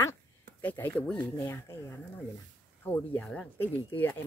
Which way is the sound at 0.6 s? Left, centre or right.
Left.